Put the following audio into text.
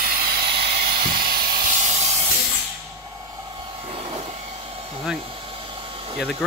I think, yeah, the